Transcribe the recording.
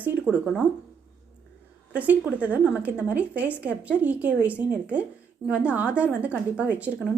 Proceed கொடுக்கணும். Proceed கொடுத்ததும் நமக்கு இந்த மாதிரி ஃபேஸ் கேப்சர் eKYCன்னு இருக்குது. இங்கே வந்து ஆதார் வந்து கண்டிப்பாக வச்சுருக்கணும்னு.